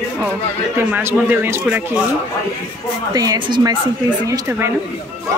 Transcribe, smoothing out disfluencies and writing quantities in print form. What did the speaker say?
Ó, tem mais modelinhos por aqui. Tem essas mais simplesinhas, tá vendo?